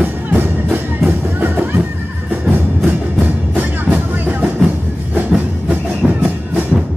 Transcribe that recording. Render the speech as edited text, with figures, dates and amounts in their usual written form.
Bueno, yo bailo.